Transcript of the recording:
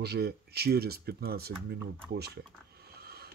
Уже через 15 минут после.